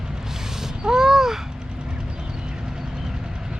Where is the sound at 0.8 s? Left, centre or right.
Centre.